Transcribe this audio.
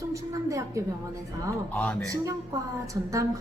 충남대학교 병원에서 아, 네. 신경과 전담.